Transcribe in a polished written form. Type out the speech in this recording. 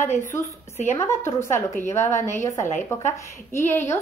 De sus, se llamaba truza lo que llevaban ellos a la época, y ellos